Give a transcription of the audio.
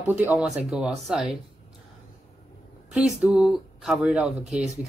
Put it on once I go outside. Please do cover it up with a case.